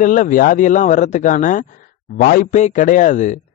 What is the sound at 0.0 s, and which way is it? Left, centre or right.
Speech, left.